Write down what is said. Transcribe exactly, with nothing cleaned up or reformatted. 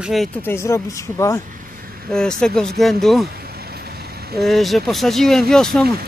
Muszę jej tutaj zrobić chyba z tego względu, że posadziłem wiosną.